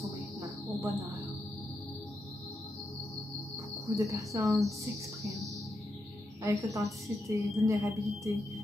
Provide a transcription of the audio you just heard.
Maintenant, au bonheur. Beaucoup de personnes s'expriment avec authenticité, vulnérabilité.